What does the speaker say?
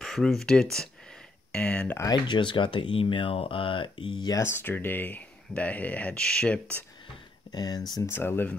Approved it, and I just got the email yesterday that it had shipped. And since I live in